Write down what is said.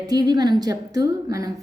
ప్రతిదీ మనం చెప్తూ మనం.